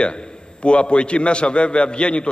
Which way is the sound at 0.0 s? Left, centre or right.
Left.